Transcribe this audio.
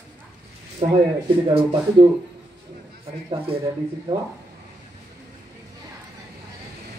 සහාය පිළිගරු පසිදු අනිත් අන්තයේ රැඳී සිටිනවා.